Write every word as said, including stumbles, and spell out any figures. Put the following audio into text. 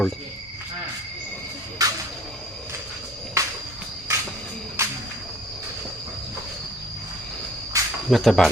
มาตรบาน